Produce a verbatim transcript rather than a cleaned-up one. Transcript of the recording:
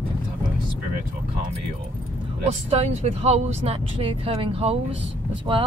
To have a spirit or kami or Or stones with holes, naturally occurring holes as well.